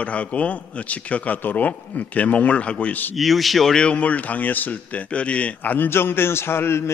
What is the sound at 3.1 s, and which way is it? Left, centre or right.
Speech, centre.